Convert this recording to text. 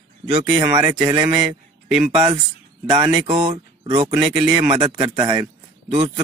जो कि हमारे चेहरे में पिंपल्स, दाने को रोकने के लिए मदद करता है। दूसरा।